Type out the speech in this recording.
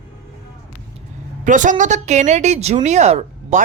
প্রসঙ্গত, Kennedy junior.